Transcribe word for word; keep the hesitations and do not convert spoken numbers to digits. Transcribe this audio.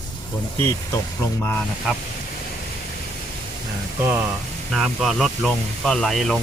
ฝนที่ตกลงมานะครับ อ่าก็น้ำก็ลดลงก็ไหลลง